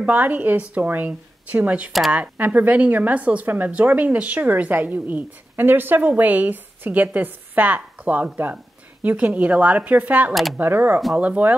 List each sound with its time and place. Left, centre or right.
0.0 s speech: right
1.9 s speech: centre
2.1 s speech: centre